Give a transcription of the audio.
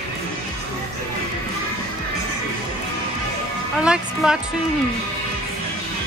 I like Splatoon.